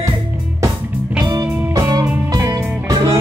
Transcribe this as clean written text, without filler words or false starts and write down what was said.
(no speech)